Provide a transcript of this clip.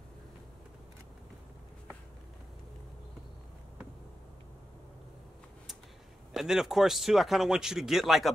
And then of course too, I kind of want you to get like a